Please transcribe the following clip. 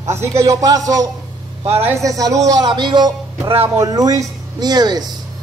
Así que yo paso para ese saludo al amigo Ramón Luis Nieves.